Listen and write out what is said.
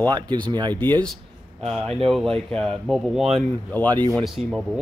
A lot gives me ideas. I know like Mobil 1, a lot of you want to see Mobil